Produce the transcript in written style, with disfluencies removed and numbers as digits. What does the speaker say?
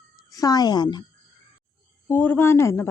സായാഹ്നം. പൂർവാഹ്നം എന്ന്.